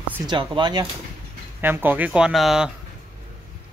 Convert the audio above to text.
Xin chào các bác nhé. Em có cái con.